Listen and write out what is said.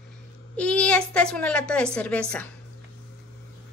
Y esta es una lata de cerveza.